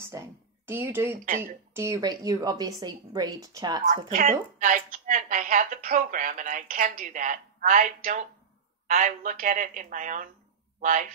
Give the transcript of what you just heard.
Interesting. Do you read, you obviously read charts for people? I have the program and I can do that. I don't, I look at it in my own life.